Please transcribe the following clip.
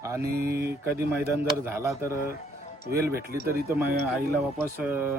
आणि कधी मैदान जर झाला तर वेल भेटली तर इथं आईला वापस.